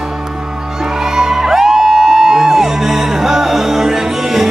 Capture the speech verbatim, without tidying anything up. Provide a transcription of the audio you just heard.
With him and her and you.